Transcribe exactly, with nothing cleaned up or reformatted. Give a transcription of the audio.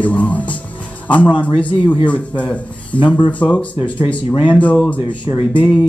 On. I'm Ron Rizzi. We're here with uh, a number of folks. There's Tracy Randall, there's Sherry B.